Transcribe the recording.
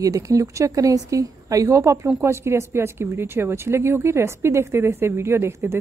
ये देखें, look check करें इसकी। I hope आप लोगों को आज की रेसिपी, आज की वीडियो जो है वो अच्छी लगी होगी। रेसिपी देखते देखते, वीडियो देखते देखते।